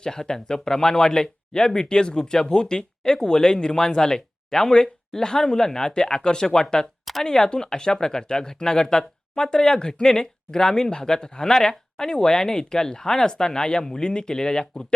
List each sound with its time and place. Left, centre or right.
0.0 s speech: centre